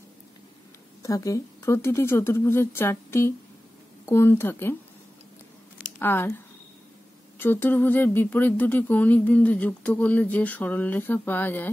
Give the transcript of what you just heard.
থাকে। প্রতিটি চতুর্ভুজের চারটি কোণ থাকে, আর চতুর্ভুজের বিপরীত দুটি কৌণিক বিন্দু যুক্ত করলে যে সরলরেখা পাওয়া যায়।